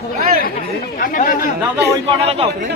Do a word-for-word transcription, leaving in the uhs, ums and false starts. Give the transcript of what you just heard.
যাও যাও, ওই কর্নারে যাও।